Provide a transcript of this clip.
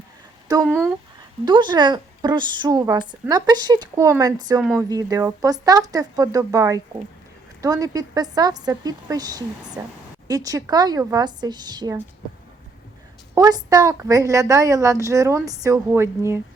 Тому дуже прошу вас, напишіть комент цьому відео, поставте вподобайку. Хто не підписався, підпишіться. І чекаю вас іще. Ось так виглядає Ланжерон сьогодні.